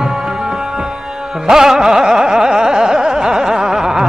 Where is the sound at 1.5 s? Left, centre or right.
Centre.